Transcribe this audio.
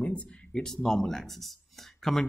Means its normal axis. Coming